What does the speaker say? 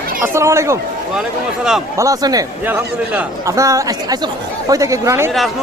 আসসালামু আলাইকুম। ওয়ালাইকুম আসসালাম। ভালা আছইন নি? জি, আলহামদুলিল্লাহ। আপনার আইছো কই থাকি ঘুরানি? আমি।